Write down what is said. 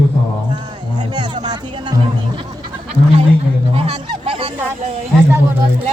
สอง ให้แม่สมาธิก็นั่งนิ่ง นั่งนิ่งๆเลยเนาะ ๆให้อันหมดเลย ให้หมดเลย